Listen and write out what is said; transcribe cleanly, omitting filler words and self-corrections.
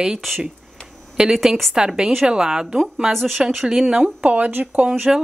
Leite, ele tem que estar bem gelado, mas o chantilly não pode congelar.